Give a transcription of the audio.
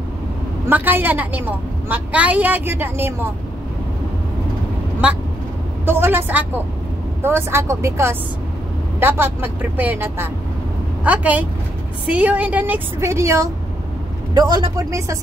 Makaya na nimo. Makaya gyud na nimo. Tuo sa ako. Tuo sa ako because dapat mag-prepare na ta. Okay. See you in the next video. Dool na pod mi sa.